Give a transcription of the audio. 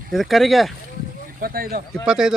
ಇದು ಕರಿಗೆ? 25. 25.